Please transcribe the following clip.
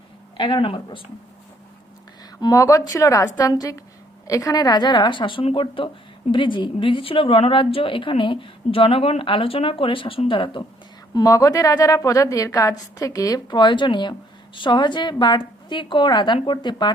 11 নম্বর প্রশ্ন, মগধ ছিল রাজতান্ত্রিক, এখানে রাজারা শাসন করত। ব্রিজি ছিল গণরাজ্য, এখানে জনগণ আলোচনা করে শাসন চালাতো। মগধের রাজারা প্রজাদের কাছ থেকে প্রয়োজনীয় সহজে বাড়তি কর আদান করতে।